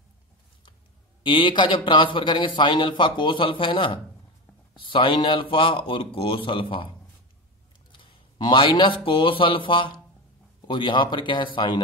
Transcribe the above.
ए का जब ट्रांसफर करेंगे sine alpha cos alpha है ना, साइन अल्फा और cos alpha minus cos alpha, और यहां पर क्या है साइन।